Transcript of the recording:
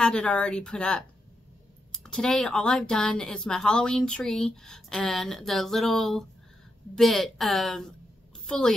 Had it already put up. Today, all I've done is my Halloween tree and the little bit of fully.